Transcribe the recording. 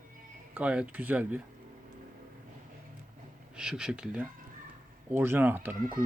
Gayet güzel bir şık şekilde orijinal anahtarımı kullanıyorum.